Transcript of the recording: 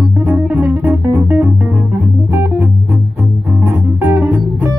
(no speech)